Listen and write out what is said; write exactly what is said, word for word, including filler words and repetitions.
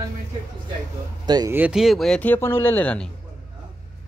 तो एथी एथी अपन उ ले ले रहनी।